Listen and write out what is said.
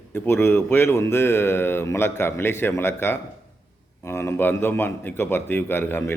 இப்போ ஒரு புயல் வந்து மலக்கா, மலேசியா மலக்கா, நம்ம அந்தமான் நிக்கோபார் தீவுக்கு அருகாமையில்.